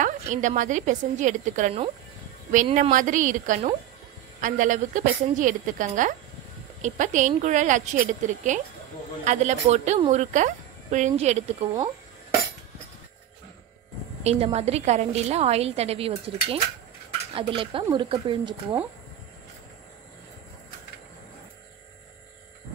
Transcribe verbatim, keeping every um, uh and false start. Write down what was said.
இந்த மாதிரி பிசைஞ்சு எடுத்துக்கிறணும். வெண்ணெய் மாதிரி இருக்கணும், அந்த அளவுக்கு பிசைஞ்சு எடுத்துக்கங்க. இப்போ தேன்குழல் அச்சு எடுத்திருக்கேன். அதில் போட்டு முறுக்க பிழிஞ்சு எடுத்துக்குவோம். இந்த மாதிரி கரண்டியில் ஆயில் தடவி வச்சுருக்கேன். அதில் இப்போ முறுக்க பிழிஞ்சுக்குவோம்.